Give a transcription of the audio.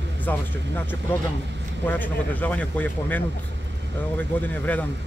završen. Inače, program pojačanog održavanja koji je pomenut ove godine je vredan.